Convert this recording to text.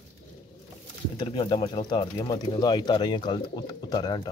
इधर भी अंडा माशाल्लाह उतार दिया मादी ने, तो आज उतारा ही, कल उतारा अंडा।